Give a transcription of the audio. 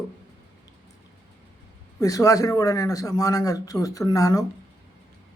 విశ్వాసిని కూడా నేను సమానంగా చూస్తున్నాను.